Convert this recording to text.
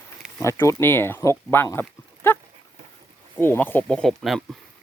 มาจุดนี่หกบั้งครับจัก กู้มาครบบ่ครบนะครับ